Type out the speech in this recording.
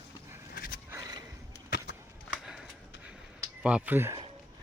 বাপরে।